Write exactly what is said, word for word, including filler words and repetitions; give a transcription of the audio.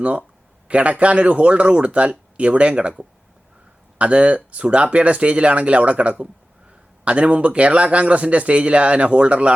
കിടക്കാനൊരു holder കൊടുത്താൽ എവിടെയും കിടക്കും. അത് സുഡാപ്പിയുടെ സ്റ്റേജിലാണെങ്കിൽ അവിടെ കിടക്കും. അതിനു മുമ്പ് കേരള കോൺഗ്രസിൻ്റെ സ്റ്റേജിൽ അതിനെ ഹോൾഡറിലാണ്.